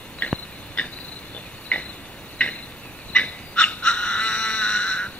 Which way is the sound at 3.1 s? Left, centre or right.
Left.